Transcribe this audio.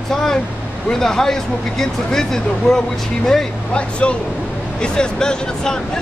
Time when the highest will begin to visit the world which he made. Right, so it says measure the time.